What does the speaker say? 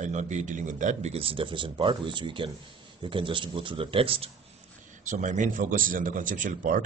I'll not be dealing with that because it's the definition part, which you can just go through the text. So my main focus is on the conceptual part.